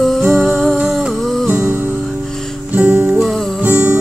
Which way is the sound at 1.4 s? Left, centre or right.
Centre.